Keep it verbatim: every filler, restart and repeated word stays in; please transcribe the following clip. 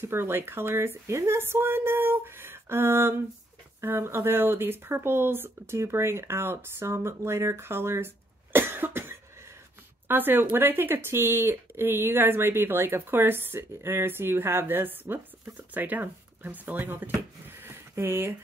Super light colors in this one though. Um, um, although these purples do bring out some lighter colors. Also, when I think of tea, you guys might be like, of course, Iris, you have this. Whoops, it's upside down. I'm spilling all the tea. A